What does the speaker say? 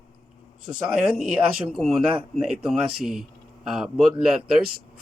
So sa ngayon, i-assume ko muna na ito nga si bold letters.